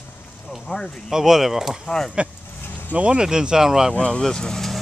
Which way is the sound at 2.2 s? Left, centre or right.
Right.